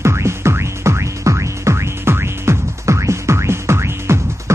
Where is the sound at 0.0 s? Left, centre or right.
Right.